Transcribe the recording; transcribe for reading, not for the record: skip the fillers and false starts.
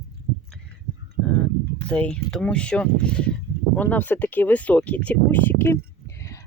Цей, тому що вона все-таки високі, ці кущики.